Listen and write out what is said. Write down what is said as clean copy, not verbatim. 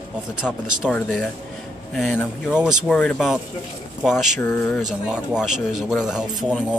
Off the top of the starter there. And you're always worried about washers and lock washers or whatever the hell falling off.